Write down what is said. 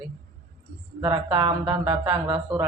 जरा काम धंदा चांगला सुरा.